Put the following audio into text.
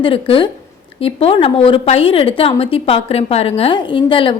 இருக்கு. இப்போது நம்ம ஒரு பயிர் எடுத்து அமுத்தி பார்க்குறேன் பாருங்கள். இந்த அளவுக்கு.